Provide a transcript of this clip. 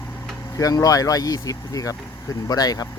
เครื่อง 100 120 ที่ครับ ขึ้นบ่ได้ครับ